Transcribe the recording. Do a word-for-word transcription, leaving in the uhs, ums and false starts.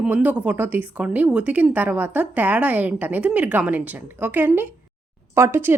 ముందు ఒక ఫోటో తీసుకోండి, ఉతికిన తర్వాత తేడా ఏంటనేది మీరు గమనించండి. ఓకే అండి. పట్టు చీర.